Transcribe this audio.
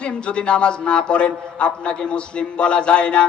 যদি নামাজ না পড়েন আপনাকে মুসলিম বলা যায় না।